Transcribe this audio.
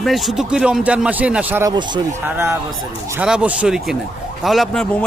আপনি শুধু কি রমজান মাসে না সারা বছরই? সারা বছরই। সারা বছরই কেনেন। তাহলে আপনার মোবাইল।